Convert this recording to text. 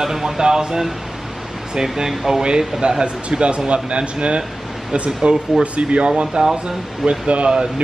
1000, same thing, 08, but that has a 2011 engine in it. That's an 04 CBR1000 with the